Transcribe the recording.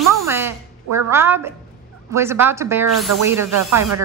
Moment where Rob was about to bear the weight of the 500